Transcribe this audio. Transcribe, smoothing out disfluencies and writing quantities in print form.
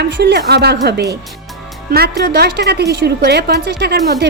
শুনলে অবাক হবে। মাত্র 10 টাকা থেকে শুরু করে 50 টাকার মধ্যে।